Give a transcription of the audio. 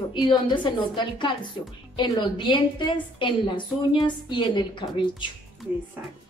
¿Y dónde se nota el calcio? En los dientes, en las uñas y en el cabello. Exacto.